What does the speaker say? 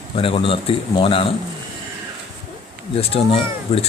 അവനെ കൊണ്ട് നിർത്തി. മോനാണ്. ജസ്റ്റ് ഒന്ന് പിടിച്ച്.